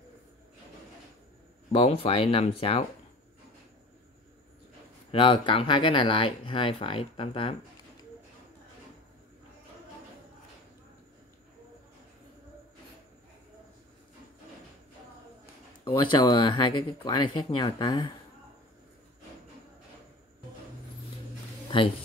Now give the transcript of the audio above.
4,56. Rồi cộng hai cái này lại 2,88. Ủa sao hai cái kết quả này khác nhau ta? Thầy.